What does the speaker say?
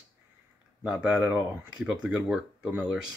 Not bad at all. Keep up the good work, Bill Millers.